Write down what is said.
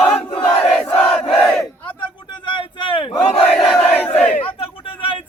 आता कुठे जायचंय? आता कुठे जायचंय?